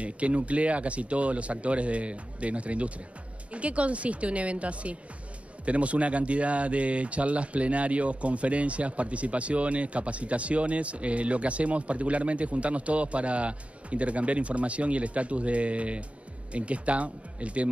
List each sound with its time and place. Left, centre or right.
0.0 s speech: right